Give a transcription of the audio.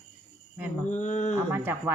แม่นบ่ เอามาจากวัด